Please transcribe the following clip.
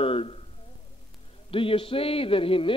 Do you see that in